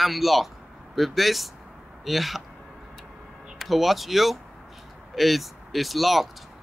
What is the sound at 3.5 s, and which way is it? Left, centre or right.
Speech, centre.